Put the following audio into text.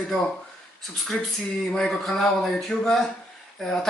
Do subskrypcji mojego kanału na YouTube, a